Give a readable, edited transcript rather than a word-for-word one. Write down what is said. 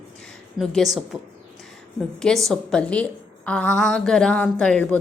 ನುಗ್ಗೆ ಸೊಪ್ಪು. ನುಗ್ಗೆ ಸೊಪ್ಪಲ್ಲಿ ಆಗರ ಅಂತ ಹೇಳ್ಬೋದು.